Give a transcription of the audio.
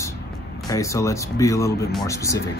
Okay, so let's be a little bit more specific.